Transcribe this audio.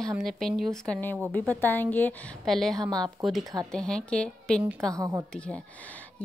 हमने pin use करने हैं वो भी बताएंगे। पहले हम आपको दिखाते हैं कि पिन कहाँ होती है।